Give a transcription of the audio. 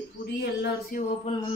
புடி எல்லா அரிசியும் ஓப்பன்.